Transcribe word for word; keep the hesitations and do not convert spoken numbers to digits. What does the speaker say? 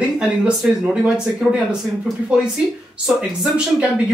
An investor is notified security under section fifty-four E C, so exemption can be given.